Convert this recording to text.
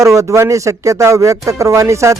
વધવાની શક્યતાઓ વ્યક્ત કરવાની સાથે.